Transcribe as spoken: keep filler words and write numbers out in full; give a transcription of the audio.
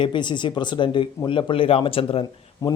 K P C C president Mullappally Ramachandran, മുൻ.